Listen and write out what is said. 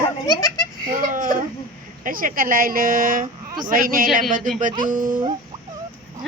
हो, कशा कलायलं वहिनीला बदू बदू.